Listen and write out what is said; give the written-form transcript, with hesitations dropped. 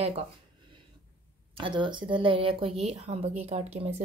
ꯌꯥꯏꯀꯣ꯫ ꯑꯗꯣ ꯁꯤꯗ ꯂꯩꯔꯦ ꯑꯩꯈꯣꯏꯒꯤ ꯑꯍꯥꯟꯕꯒꯤ ꯀꯥꯔꯠꯀꯤ ꯃꯦꯁꯦꯖ꯫